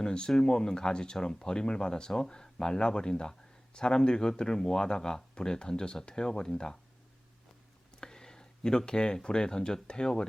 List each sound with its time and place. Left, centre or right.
0.0 s speech: left
8.0 s a sound: centre
8.9 s speech: left